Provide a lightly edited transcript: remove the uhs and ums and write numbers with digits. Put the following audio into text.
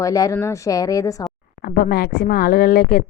എല്ലാവരും ഒന്ന് ഷെയർ ചെയ്ത്, അപ്പോൾ മാക്സിമം ആളുകളിലേക്ക്.